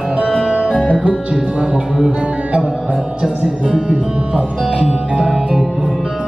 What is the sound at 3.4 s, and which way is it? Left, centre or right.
Speech, right.